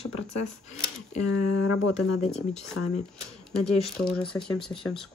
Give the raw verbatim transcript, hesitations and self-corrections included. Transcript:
Процесс э, работы над этими часами. Надеюсь, что уже совсем-совсем скоро.